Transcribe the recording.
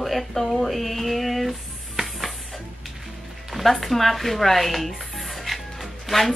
Ito is basmati rice. 1